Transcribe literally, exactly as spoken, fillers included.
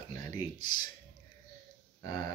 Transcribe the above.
Knowledge. Ah,